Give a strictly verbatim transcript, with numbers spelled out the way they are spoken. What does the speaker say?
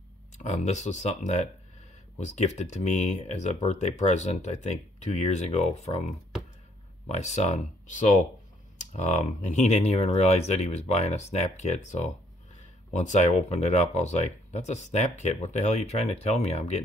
Um, this was something that was gifted to me as a birthday present, I think two years ago from my son. So, um, and he didn't even realize that he was buying a snap kit. So once I opened it up, I was like, that's a snap kit. What the hell are you trying to tell me? I'm getting